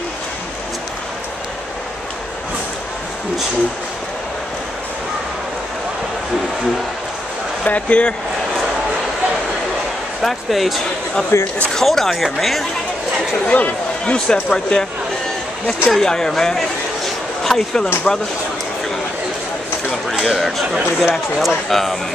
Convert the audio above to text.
Back here, backstage, up here. It's cold out here, man. Really. Yusef right there. That's chilly out here, man. How you feeling, brother? Feeling pretty good, actually. Feeling pretty good, actually. I like.